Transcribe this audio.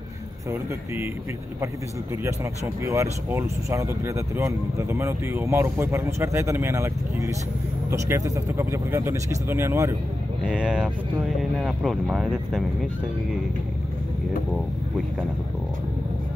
Θεωρείτε ότι υπάρχει δυσλειτουργία στο να χρησιμοποιεί ο Άρης όλους τους άνω των 33, δεδομένου ότι ο Μάουρο Πόη, παραδείγματος χάρη, θα ήταν μια εναλλακτική λύση; Το σκέφτεστε αυτό κάπου διαφορετικά, να τον ενισχύσετε τον Ιανουάριο; Αυτό είναι ένα πρόβλημα. Δεν φταίμε εμείς, φταίει η ΕΠΟ που έχει κάνει αυτό το.